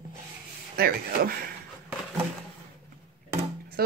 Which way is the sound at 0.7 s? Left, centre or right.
Right.